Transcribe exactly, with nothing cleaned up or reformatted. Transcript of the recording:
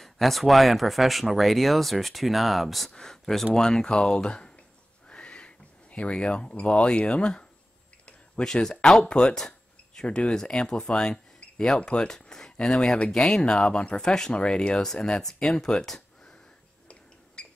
That's why on professional radios there's two knobs. There's one called, here we go, volume, which is output. What you're doing is amplifying the output. And then we have a gain knob on professional radios, and that's input.